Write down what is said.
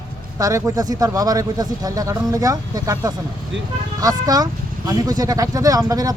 তারে কইতাছি, তার বাবারে কইতাছি ঠাইলটা কাটানোর লেগা, তে কাটতাছে না। আজকা আমি কইছি এটা কাটতে দে, আমরা বেরা।